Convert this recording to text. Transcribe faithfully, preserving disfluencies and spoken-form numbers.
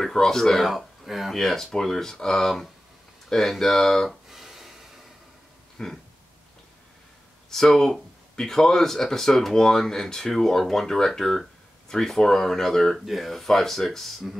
Across there. Throughout. Yeah. Yeah, spoilers. Um, and, uh, hmm. So, because episode one and two are one director, three, four are another, Yeah. five, six, Mm-hmm.